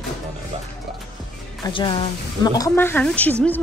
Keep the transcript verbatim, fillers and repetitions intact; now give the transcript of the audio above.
عجب. آخه من هنوز چیز میز.